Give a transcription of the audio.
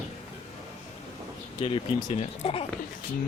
Gel öpeyim seni.